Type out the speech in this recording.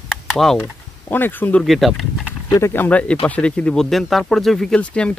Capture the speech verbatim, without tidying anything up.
Wow, অনেক সুন্দর get up. তো এটাকে আমরা এই পাশে রেখে দিব। দেন তারপরে যে ভেহিকেলসটি আমি